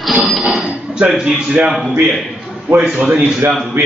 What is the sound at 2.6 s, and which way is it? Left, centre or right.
Speech, right.